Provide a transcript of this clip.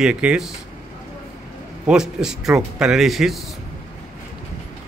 A case post stroke paralysis.